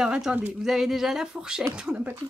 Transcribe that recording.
Alors attendez, vous avez déjà la fourchette, on n'a pas tout.